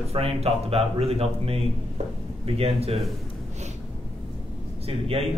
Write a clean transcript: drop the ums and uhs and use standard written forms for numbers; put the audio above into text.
Frayne talked about really helped me begin to see that, yeah, you